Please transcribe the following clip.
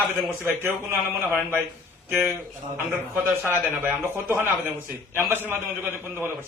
আবেদন করছি ভাই, কেউ কোনো মনে করেন ভাই, কেউ আমরা কথা সাড়া দেয় না ভাই। আমরা কতখানি আবেদন করছি, এম্বাসির মাধ্যমে যোগাযোগ বন্ধ করছি।